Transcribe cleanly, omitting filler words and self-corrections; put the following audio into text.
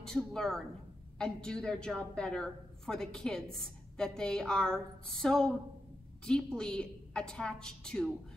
To learn and do their job better for the kids that they are so deeply attached to.